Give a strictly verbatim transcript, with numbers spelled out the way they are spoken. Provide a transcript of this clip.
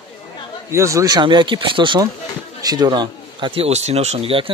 Ё зуриш ҳамия, ки пуштошон чӣ доранд, қатъи остиношон нигаҳ.